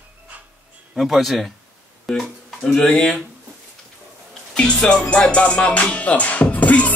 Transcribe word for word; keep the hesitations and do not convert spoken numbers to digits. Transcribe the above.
Let me punch in. Let me do it again. Pizza right by my meat up. Pizza.